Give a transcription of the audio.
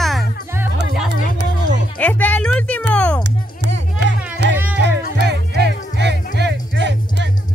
Este es el último.